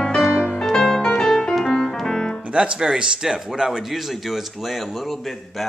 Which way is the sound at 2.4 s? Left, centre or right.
Right.